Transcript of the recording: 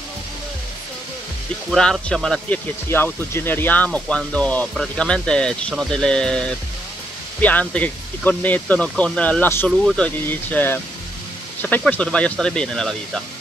Di curarci a malattie che ci autogeneriamo quando praticamente ci sono delle piante che ti connettono con l'assoluto e ti dice: se fai questo vai a stare bene nella vita.